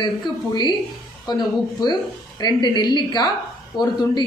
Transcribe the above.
புளி, கொஞ்சம் உப்பு, 2 நெல்லிக்காய், ஒரு துண்டு.